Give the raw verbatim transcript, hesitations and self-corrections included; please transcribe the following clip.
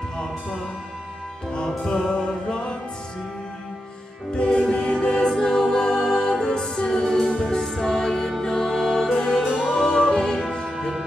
Papa, paparazzi. Baby, there's no other superstar, you know that I'll be your.